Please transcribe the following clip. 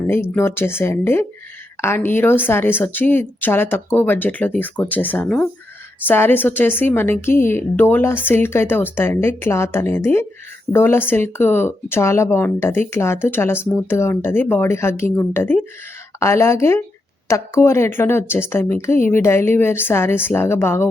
Ignore చేసేయండి. And ఈరోజు శారీస్ వచ్చి చాలా తక్కువ బడ్జెట్లో తీసుకొచ్చేసాను. శారీస్ వచ్చేసి మనకి డోలా సిల్క్ అయితే వస్తాయండి. క్లాత్ అనేది డోలా సిల్క్ చాలా బాగుంటుంది. క్లాత్ చాలా స్మూత్గా ఉంటుంది, బాడీ హగ్గింగ్ ఉంటుంది. అలాగే తక్కువ రేట్లోనే వచ్చేస్తాయి మీకు. ఇవి డైలీ వేర్ శారీస్ లాగా బాగా.